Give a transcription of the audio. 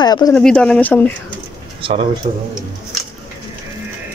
आया पता नहीं दाने में सामने। सारा कुछ।